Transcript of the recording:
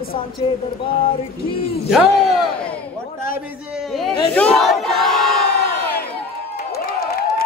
सांचे दरबार की जय. What time is it?